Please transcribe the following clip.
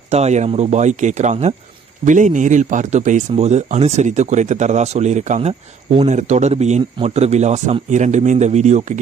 10,000 ரூபாய் கேட்குறாங்க. விலை நேரில் பார்த்து பேசும்போது அனுசரித்து குறைத்து தரதா சொல்லியிருக்காங்க. ஓனர் தொடர்பு எண் மற்றும் விலாசம் இரண்டுமே இந்த வீடியோக்கு.